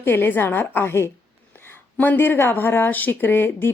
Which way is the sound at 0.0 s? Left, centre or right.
Left.